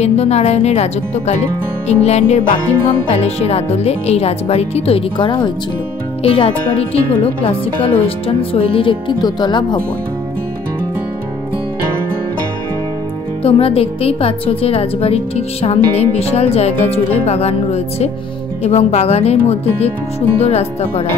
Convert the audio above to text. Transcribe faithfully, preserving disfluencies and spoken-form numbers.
নারায়ণের রাজত্বকালে ইংল্যান্ডের বাকিংহাম প্যালেসের আদলে এই রাজবাড়িটি তৈরি করা হয়েছিল। এই রাজবাড়িটি হলো ক্লাসিক্যাল ওয়েস্টার্ন শৈলীর একটি দোতলা ভবন। তোমরা দেখতেই পাচ্ছ যে রাজবাড়ির ঠিক সামনে বিশাল জায়গা জুড়ে বাগান রয়েছে এবং বাগানের মধ্যে দিয়ে খুব সুন্দর রাস্তা করা।